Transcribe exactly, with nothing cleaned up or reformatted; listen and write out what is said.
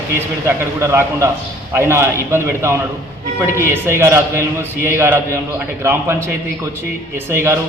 Case పెడితే అక్కడ కూడా రాకుండా ఆయన ఇబ్బంది పెడతా ఉన్నాడు. ఇప్పటికీ ఎస్ఐ గారి ఆధ్వర్యంలో, సిఐ గారి ఆధ్వర్యంలో, అంటే గ్రామ పంచాయతీకి వచ్చి ఎస్ఐ గారు.